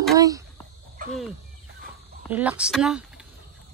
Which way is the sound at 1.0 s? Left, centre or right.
Right.